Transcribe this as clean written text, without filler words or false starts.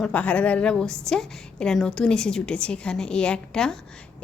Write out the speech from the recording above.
আমার পাহারাদাররা বসছে, এরা নতুন এসে জুটেছে এখানে। এই একটা।